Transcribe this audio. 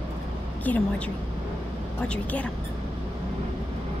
Get him, Audrey. Audrey, get him.